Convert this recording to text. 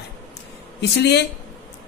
है। इसलिए।